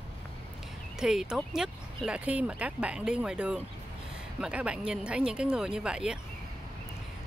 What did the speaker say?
Thì tốt nhất là khi mà các bạn đi ngoài đường mà các bạn nhìn thấy những cái người như vậy á.